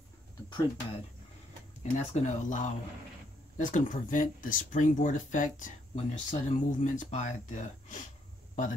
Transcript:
the print bed, and that's going to prevent the springboard effect when there's sudden movements by the